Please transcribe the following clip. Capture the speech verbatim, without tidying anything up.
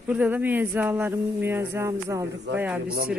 Burada da müezzalarım, müezzamızı aldık. Bayağı bir sürü.